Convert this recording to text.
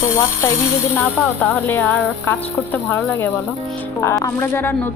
তো ওয়াচ টাইমই যদি না পাও তাহলে আর কাজ করতে ভালো লাগে বলো? আর আমরা যারা নতুন।